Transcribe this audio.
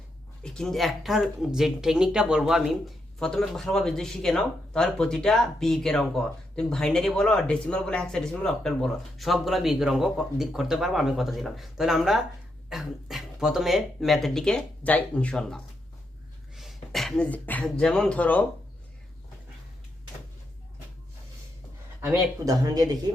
কিন্তু একটা যে টেকনিকটা বলবো আমি, প্রথমে ভালোভাবে যদি শিখে নাও তাহলে প্রতিটা বিয়োগের অঙ্ক, তুমি বাইনারি বলো, ডেসিমাল বলো, হেক্সাডেসিমাল, অক্টাল বলো, সবগুলো বিয়োগের অঙ্ক করতে পারবো, আমি কথা দিলাম। তাহলে আমরা প্রথমে ম্যাথের দিকে যাই ইনশাল্লাহ। যেমন ধরো আমি একটু উদাহরণ দিয়ে দেখি।